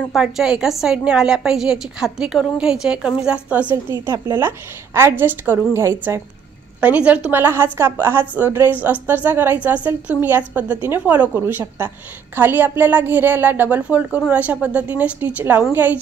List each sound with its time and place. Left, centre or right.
0.1 s a woman's voice: centre
4.0 s a woman's voice: right
6.8 s a woman's voice: centre
7.2 s a woman's voice: right